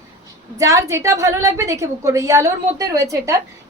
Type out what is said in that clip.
যার যেটা ভালো লাগবে দেখে বুক করবে। ইয়েলোর মধ্যে রয়েছে এটা।